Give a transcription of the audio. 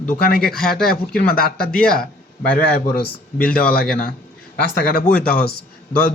দোকানে গিয়ে খায়াটা ফুটকির মধ্যে আটটা দিয়া বাইরে আয় পরস, বিল দেওয়া লাগে না। রাস্তাঘাটে বই তাহস।